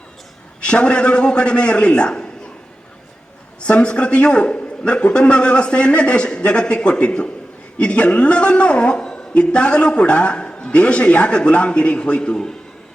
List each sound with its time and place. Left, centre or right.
0.6 s a man's voice: left
3.6 s a man's voice: left